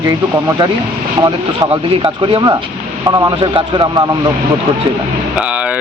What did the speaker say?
যেহেতু কর্মচারী, আমাদের তো সকাল থেকেই কাজ করি আমরা, মানুষের কাজ করে আমরা আনন্দ বোধ করছি এটা। আর।